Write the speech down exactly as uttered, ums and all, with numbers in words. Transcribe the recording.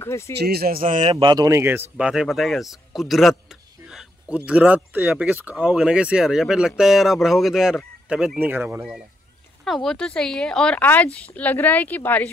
चीज ऐसा है, बात होनी गैस, बात है पता है गैस, कुदरत कुदरत यहाँ पे किस आओगे ना कैसे यार, यहाँ पे लगता है यार आप रहोगे तो यार तबीयत नहीं खराब होने वाला। हाँ वो तो सही है। और आज लग रहा है कि बारिश।